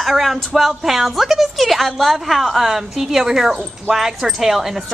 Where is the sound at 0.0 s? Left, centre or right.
Centre.